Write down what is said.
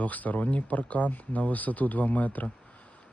Двохсторонній паркан на висоту 2 метри.